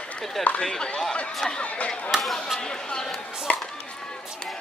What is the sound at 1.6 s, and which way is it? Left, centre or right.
Speech, left.